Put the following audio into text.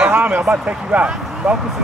Muhammad, I'm about to take you out. Focus.